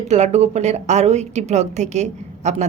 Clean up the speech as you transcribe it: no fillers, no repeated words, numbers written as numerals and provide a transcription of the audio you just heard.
লাড্ডু গোপালের আরও একটি ব্লগ থেকে আপনাদের।